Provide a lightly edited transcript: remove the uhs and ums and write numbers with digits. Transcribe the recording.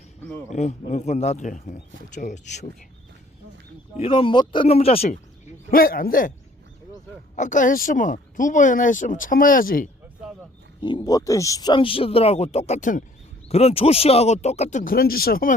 예, 그건 놔둬. 저 치우게. 이런 못된 놈 자식. 왜 안 돼? 아까 했으면 두 번이나 했으면 참아야지. 이 못된 십상시들하고 똑같은 그런 조씨하고 똑같은 그런 짓을 하면.